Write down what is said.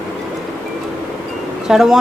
Shadow.